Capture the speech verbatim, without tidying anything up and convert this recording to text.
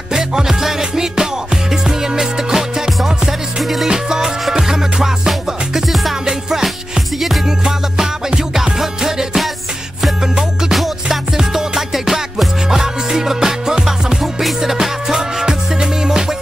Pit on a planet meatball. It's me and Mister Cortex on set is we delete flaws. Become a crossover, cause your sound ain't fresh. See, you didn't qualify when you got put to the test. Flipping vocal cords that's installed like they backwards. But I receive a back rub by some groupies in the bathtub. Consider me more wicked.